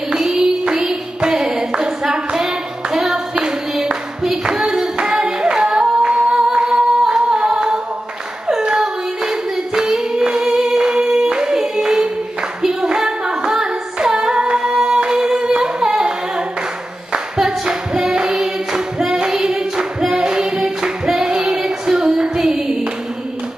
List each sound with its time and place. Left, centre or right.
0.1 s child singing: centre
0.8 s clapping: centre
4.9 s music: centre
5.7 s singing: centre
7.3 s a capella: centre
8.5 s singing: centre
10.5 s music: centre
12.6 s a sound: centre
13.9 s female singing: centre
14.3 s music: centre
14.6 s humming: centre
17.1 s singing: centre
21.4 s child singing: centre